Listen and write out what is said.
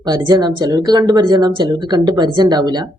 പരിചയം ഉണ്ടാവും. ചിലർക്ക് കണ്ട് പരിചയം ഉണ്ടാവും, ചിലർക്ക് കണ്ട് പരിചയം ഉണ്ടാവില്ല.